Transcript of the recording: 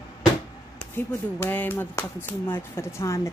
People do way motherfucking too much for the time that